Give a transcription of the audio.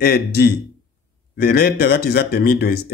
The letter that is at the middle is